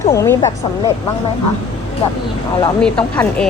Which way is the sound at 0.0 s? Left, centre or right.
Centre.